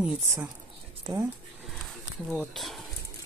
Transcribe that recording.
Да? Вот.